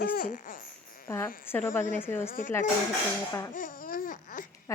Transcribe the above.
दिसतील. पहा, सर्व बाजूने असं व्यवस्थित लाटून घेतलेलं आहे. पहा.